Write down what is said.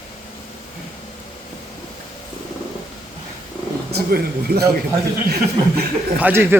유튜브에는 못 나오겠네. 바지 좀 입혀주면 안 돼? 바지 입혀.